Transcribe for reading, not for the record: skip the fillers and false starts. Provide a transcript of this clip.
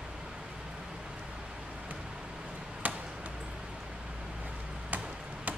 (no speech)